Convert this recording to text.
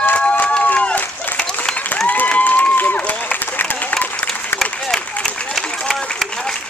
Okay. The next part, you have to